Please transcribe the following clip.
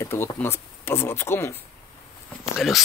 Это вот у нас по заводскому колеса.